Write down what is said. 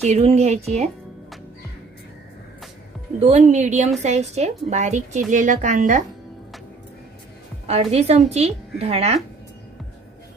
चिरून घ्यायची आहे. 2 मीडियम साईजचे बारीक चिरलेला कांदा, अर्धी चमची धणा.